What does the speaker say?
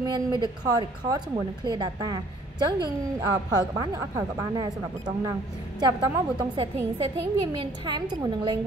មាន medical record ជាមួយនឹង clear data។ អញ្ចឹងយើងប្រើក៏បានយើងអត់ប្រើក៏បានដែរសម្រាប់ប៊ូតុងហ្នឹង។ចាបន្តមកប៊ូតុង setting។ Setting វាមាន time ជាមួយនឹង language។